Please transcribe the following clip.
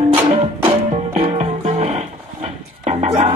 (no speech)